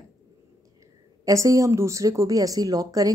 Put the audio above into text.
ऐसे ही हम दूसरे को भी ऐसे ही लॉक करेंगे।